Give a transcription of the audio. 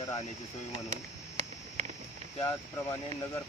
राहण्याची सोय म्हणून. त्याचप्रमाणे नगर.